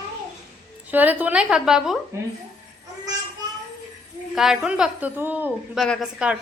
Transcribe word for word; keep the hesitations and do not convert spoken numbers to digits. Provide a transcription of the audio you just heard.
शौर्य, तू नाही खात बाबू? कार्टून बघतो तू. बघा कसं कार्टून.